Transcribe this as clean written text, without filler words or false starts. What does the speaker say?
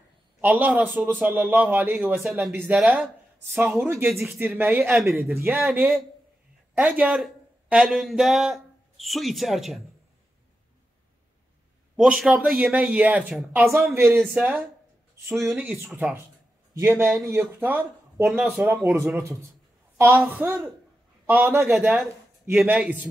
Allah Resulü sallallahu aleyhi və səlləm bizlərə sahuru gecikdirməyi əmr edir. Yəni, əgər əlində su içərkən, boşqabda yemək yeyərkən azan verilsə, suyunu iç qutar, yeməyini ye qutar, ondan sonra orucunu tut. Axır ana qədər yemək içmək.